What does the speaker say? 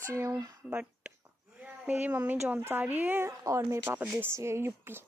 हूँ, बट मेरी मम्मी जौनसारी है और मेरे पापा देसी है, यूपी।